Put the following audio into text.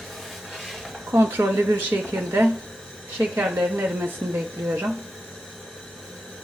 Kontrollü bir şekilde şekerlerin erimesini bekliyorum.